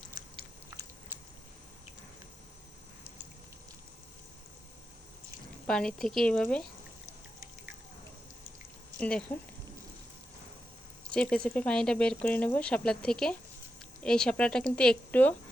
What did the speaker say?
পানির থেকে এইভাবে দেখুন চেপে চেপে পানিটা বের করে নেব শাপলার থেকে। এই শাপলাটা কিন্তু একটু